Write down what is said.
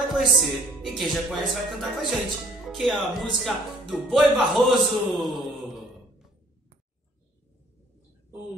Conhecer. E quem já conhece vai cantar com a gente, que é a música do Boi Barroso.